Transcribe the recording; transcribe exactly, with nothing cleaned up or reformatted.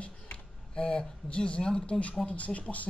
é, dizendo que tem um desconto de seis por cento.